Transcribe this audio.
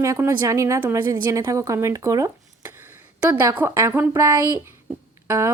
এখনও জানি না, তোমরা যদি জেনে থাকো কমেন্ট করো। তো দেখো এখন প্রায়